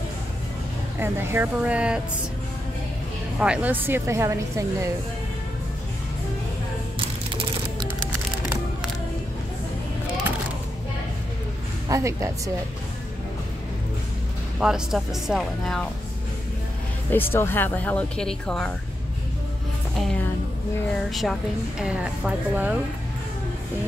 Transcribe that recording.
And the hair barrettes. All right, let's see if they have anything new. I think that's it. A lot of stuff is selling out. They still have a Hello Kitty car. And we're shopping at Five Below.